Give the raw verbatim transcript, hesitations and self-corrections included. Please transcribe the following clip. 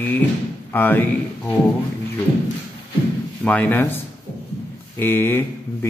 I O U minus A B.